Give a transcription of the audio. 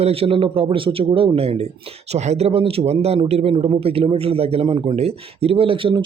లక్షలలో properties వచ్చి కూడా ఉన్నాయండి. సో హైదరాబాద్ నుంచి 100, 120, 130 కిలోమీటర్ల దాకా వెళ్ళమనుకోండి, 20 లక్షల నుంచి.